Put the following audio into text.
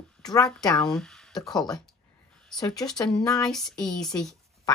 Drag down the colour. So just a nice, easy.